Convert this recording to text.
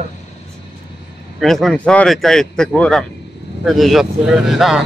Mislim, sorry kaj te guram, vidiš da su ljudi dan.